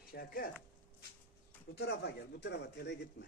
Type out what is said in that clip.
Çakır. Bu tarafa gel, bu tarafa tele gitme.